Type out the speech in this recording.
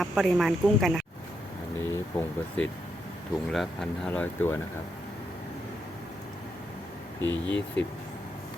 ปริมาณกุ้งกันนะ อันนี้พงประสิทธิ์ถุงละ1,500ตัวนะครับ P20